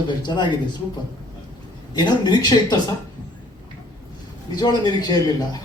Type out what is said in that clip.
ಚೆನ್ನಾಗಿದೆ, ಸೂಪರ್. ಏನಾದ್ರು ನಿರೀಕ್ಷೆ ಇತ್ತ ಸರ್? ನಿಜವಾಗ್ಲೂ ನಿರೀಕ್ಷೆ ಇರಲಿಲ್ಲ.